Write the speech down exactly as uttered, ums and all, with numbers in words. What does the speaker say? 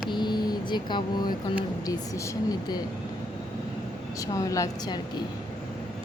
কি যে খাবো এখনো ডিসিশন নিতে সময় লাগছে আর কি।